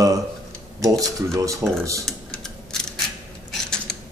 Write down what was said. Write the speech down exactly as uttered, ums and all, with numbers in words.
Bolts through those holes.